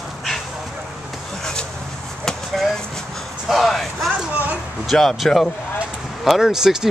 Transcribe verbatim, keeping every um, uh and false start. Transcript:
Ten time. Good job, Joe. one hundred sixty.